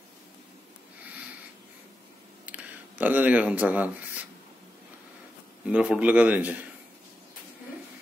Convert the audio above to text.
डाल देने का खान सा खान, मेरा फोटो लगा दे नीचे।